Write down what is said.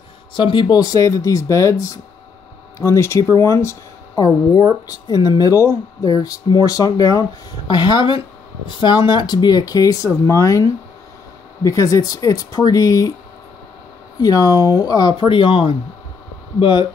Some people say that these beds on these cheaper ones are warped in the middle. They're more sunk down. I haven't found that to be a case of mine because it's pretty, you know, pretty on. But